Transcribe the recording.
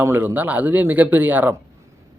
இருந்தால் அதுவே மிகப்பெரிய அறம்.